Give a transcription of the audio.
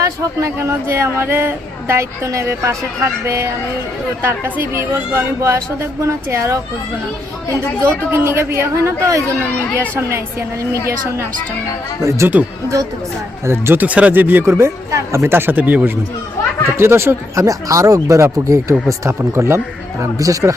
বয়স হোক না কেন, যে আমারে দায়িত্ব নেবে, পাশে থাকবে, আমি তার কাছেই বিয়ে বসবো। আমি বয়সও দেখবো না, চেহারাও খুঁজবো না। কিন্তু যৌতুকের নিকে বিয়ে হয় না তো, এই জন্য মিডিয়ার সামনে আইসি, নাহলে মিডিয়ার সামনে আসতাম না। মানে যৌতুক? যৌতুক স্যার। আচ্ছা, যৌতুক ছাড়া যে বিয়ে করবে আপনি তার সাথে বিয়ে বসবেন। আচ্ছা, প্রিয় দর্শক, আমি আরও একবার আপুকে একটু উপস্থাপন করলাম, কারণ বিশেষ করে।